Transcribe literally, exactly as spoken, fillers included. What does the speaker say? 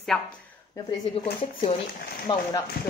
Ne ho prese due confezioni, ma una.